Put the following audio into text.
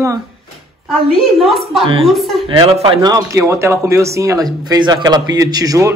Lá. Ali? Nossa, que bagunça. É. Ela faz, não, porque ontem ela comeu assim, ela fez aquela pia de tijolo.